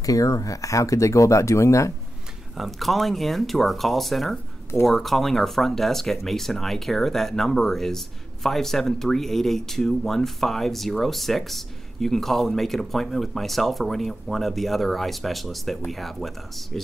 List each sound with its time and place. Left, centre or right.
0.3 s speech: left
2.5 s speech: centre